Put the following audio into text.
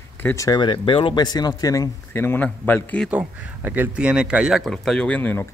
Qué chévere. Veo los vecinos tienen unos barquitos. Aquel tiene kayak, pero está lloviendo y no.